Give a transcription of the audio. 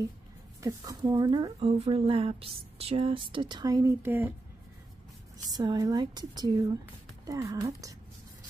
The corner overlaps just a tiny bit, so I like to do that.